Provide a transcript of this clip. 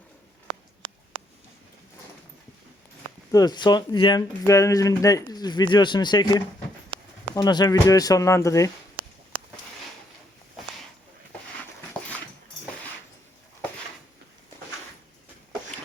Dur, son yemlerimizin de videosunu çekeyim. Ondan sonra videoyu sonlandırayım.